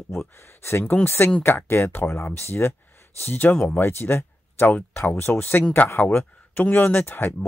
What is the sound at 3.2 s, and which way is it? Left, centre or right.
Speech, left.